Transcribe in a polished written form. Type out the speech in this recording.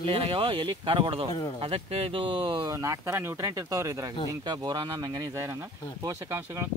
ಏನಾಗ್ಯಾವ, ಎಲಿ ಕರ್ ಹೊಡೆದವು. ಅದಕ್ಕೆ ಇದು 4 ತರ ನ್ಯೂಟ್ರೆಂಟ್ ಇರ್ತಾವ್ರಿ ಇದ್ರಾಗ, ಜಿಂಕ, ಬೋರಾನ, ಮ್ಯಾಂಗನೀಸ್, ಐರನ್ ಪೋಷಕಾಂಶಗಳು.